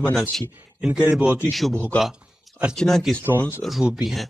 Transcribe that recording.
बनफ्शी, इनके लिए बहुत ही शुभ होगा। अर्चना की स्टोन्स रूबी हैं।